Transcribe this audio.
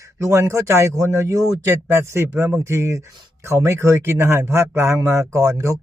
ลุงวันเข้าใจคนอายุ70-80แล้วบางทีเขาไม่เคยกินอาหารภาคกลางมาก่อนเขา